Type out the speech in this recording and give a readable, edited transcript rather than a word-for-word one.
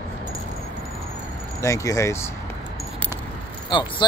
Thank you, Hayes. Oh,